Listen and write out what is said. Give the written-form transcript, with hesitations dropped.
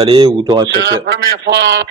Aller ou t'aurais C'est la préféré? première fois.